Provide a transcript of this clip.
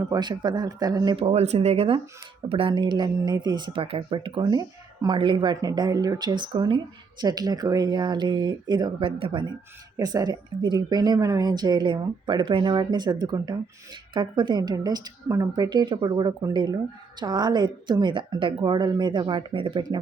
పోషక పదార్థాలన్నీ పోవాల్సిందే కదా. ఇప్పుడు ఆ నీళ్ళన్నీ తీసి పక్కకు పెట్టుకొని మళ్ళీ వాటిని డైల్యూట్ చేసుకొని చెట్లకు వేయాలి. ఇది ఒక పెద్ద పని. ఇక సరే, విరిగిపోయినాయి మనం ఏం చేయలేము, పడిపోయిన వాటిని సర్దుకుంటాం. కాకపోతే ఏంటంటే మనం పెట్టేటప్పుడు కూడా కుండీలు చాలా ఎత్తు మీద, అంటే గోడల మీద వాటి మీద పెట్టినప్పుడు.